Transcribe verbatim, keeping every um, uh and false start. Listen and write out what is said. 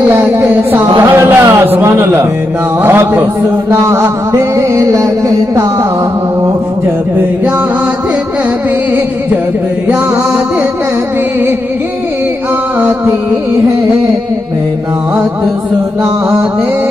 लगता सुभान अल्लाह, सुभान अल्लाह। मैं नात सुनाने लगता हूँ। जब याद नबी, जब याद नबी की आती है, मैं नात सुनाने।